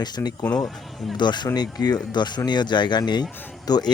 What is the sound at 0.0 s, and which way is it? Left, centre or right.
A man's voice, left.